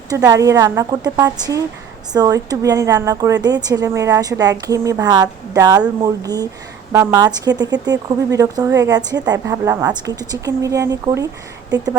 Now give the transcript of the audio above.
একটু দাঁড়িয়ে রান্না করতে পারছি, সো একটু বিরিয়ানি রান্না করে দিই। ছেলেমেয়েরা আসলে একঘেয়েমি ভাত, ডাল, মুরগি বা মাছ খেতে খেতে খুবই বিরক্ত হয়ে গেছে, তাই ভাবলাম আজকে একটু চিকেন বিরিয়ানি করি। দেখতে।